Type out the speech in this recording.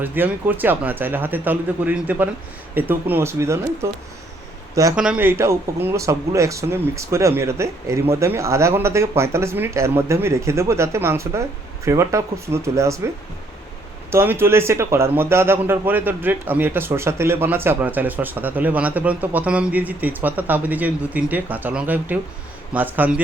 দিয়ে আমি করছি, আপনারা চাইলে হাতের তালুতে করে নিতে পারেন, এতেও কোনো অসুবিধা নেই। তো তো এখন আমি এইটা উপকরণগুলো সবগুলো একসঙ্গে মিক্স করে আমি এটাতে এর মধ্যে আমি আধা ঘন্টা থেকে 45 মিনিট এর মধ্যে আমি রেখে দেবো, যাতে মাংসটা ফ্লেভারটাও খুব সুন্দর চলে আসবে। তো আমি চলে এসেছি একটা কড়ার মধ্যে আধা ঘন্টার পরে। তো ডিরেক্ট আমি একটা সরষা তেলে বানাচ্ছি, আপনারা চাইলে সাদা তেলে বানাতে পারেন। তো প্রথমে আমি দিয়েছি তেজপাতা, তারপরে দিয়েছি আমি 2-3টে কাঁচা লঙ্কা একটু মাঝখান দিয়ে।